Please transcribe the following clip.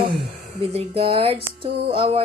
With regards to our